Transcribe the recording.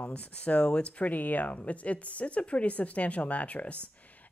So it's pretty, it's a pretty substantial mattress.